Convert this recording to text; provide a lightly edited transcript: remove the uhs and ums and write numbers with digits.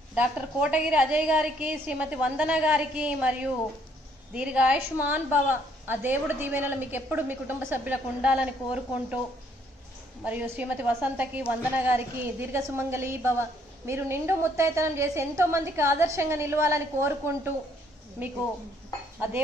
Doctor Kotagiri Ajay గారికి, శ్రీమతి వందన గారికి మరియు దీర్ఘాయుష్మాన్ భవ. ఆ దేవుడు దీవెనలు మీకు ఎప్పుడు మీ కుటుంబ సభ్యులకు ఉండాలని కోరుకుంటూ, మరియు శ్రీమతి వసంతకి, వందన గారికి దీర్ఘ సుమంగళీ భవ. మీరు నిండు ముత్తైతనం చేసి ఎంతో మందికి ఆదర్శంగా నిలవాలని కోరుకుంటూ మీకు ఆ దేవుడు.